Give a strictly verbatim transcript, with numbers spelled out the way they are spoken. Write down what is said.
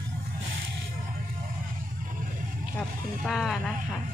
กับคุณป้านะคะ